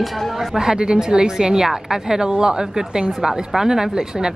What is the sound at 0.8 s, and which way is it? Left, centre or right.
A woman's voice, right.